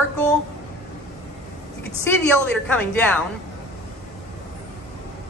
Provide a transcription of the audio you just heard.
Circle. You can see the elevator coming down.